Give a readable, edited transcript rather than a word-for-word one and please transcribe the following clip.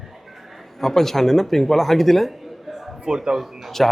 हा पण छान आहे ना पिंकवाला. हा कितीला आहे? 4000.